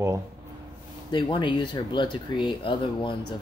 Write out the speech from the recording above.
They want to use her blood to create other ones of